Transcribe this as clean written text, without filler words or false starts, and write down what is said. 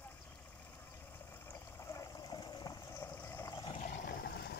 (no speech)